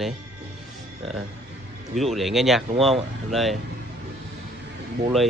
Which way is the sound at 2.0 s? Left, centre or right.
Centre.